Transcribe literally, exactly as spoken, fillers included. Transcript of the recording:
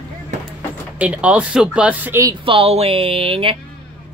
And also bus eight following.